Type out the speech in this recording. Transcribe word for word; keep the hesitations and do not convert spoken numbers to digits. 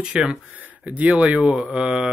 Делаю.